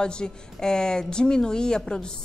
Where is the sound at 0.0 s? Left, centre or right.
Left.